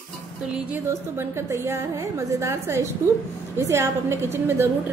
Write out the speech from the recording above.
तो लीजिए दोस्तों, बनकर तैयार है मज़ेदार सा स्टू। इसे आप अपने किचन में ज़रूर।